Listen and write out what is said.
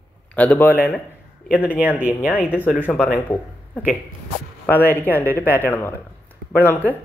അതുപോലെ തന്നെ എന്നിട്ട് ഞാൻ എന്ത് ചെയ്യും, ഞാൻ ഇത് സൊല്യൂഷൻ പറഞ്ഞങ്ങ് പോകും. ഓക്കെ, അപ്പോൾ അതായിരിക്കും അതിന്റെ ഒരു പാറ്റേൺ എന്ന് പറയുന്നത്. അപ്പോൾ നമുക്ക്